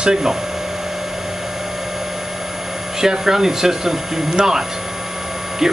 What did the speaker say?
Signal. Shaft grounding systems do not get